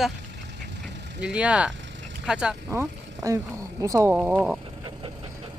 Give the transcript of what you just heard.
릴리야, 가자. 어? 아이고, 무서워.